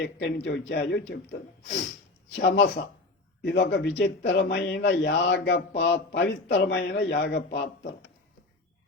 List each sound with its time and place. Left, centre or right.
0.0 s a man's voice: left